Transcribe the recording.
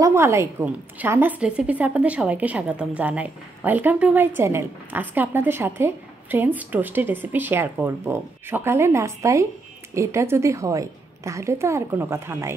আসসালামু আলাইকুম, শাহনাজ রেসিপিসে আপনাদের সবাইকে স্বাগতম জানাই। Welcome to my channel. আজকে আপনাদের সাথে ফ্রেঞ্চ টোস্টের রেসিপি শেয়ার করব। সকালে নাস্তায় এটা যদি হয় তাহলে তো আর কোনো কথা নাই।